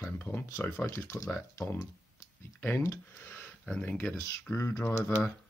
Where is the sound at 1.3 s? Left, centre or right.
Left; by 4.1 s centre.